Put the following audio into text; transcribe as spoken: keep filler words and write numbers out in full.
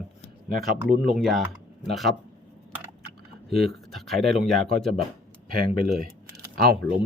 นะครับลุ้นลงยานะครับ คือใครได้ลงยาก็จะแบบแพงไปเลย เอาล้ม